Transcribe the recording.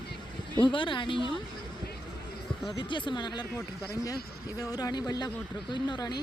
ஒவ்வொரு அணியும் வித்தியாசமான கலர் போட்டிருப்பாரு. இங்கே இது ஒரு அணி வெள்ளை போட்டிருக்கு, இன்னொரு அணி.